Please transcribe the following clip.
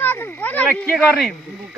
यसलाई के गर्ने?